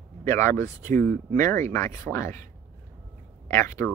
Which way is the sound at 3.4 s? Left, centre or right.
Left.